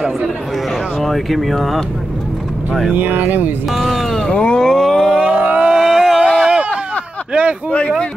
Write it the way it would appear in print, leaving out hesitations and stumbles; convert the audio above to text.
هاي كيمياء، ها هاي كيمياء على موزي. يا خويا.